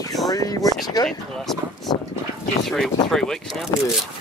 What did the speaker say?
3 weeks ago? Last month, so yeah, three weeks now. Yeah.